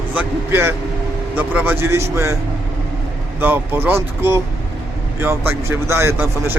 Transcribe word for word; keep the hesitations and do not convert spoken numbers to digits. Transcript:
Zakupie doprowadziliśmy do porządku. I on, tak mi się wydaje, tam są jeszcze.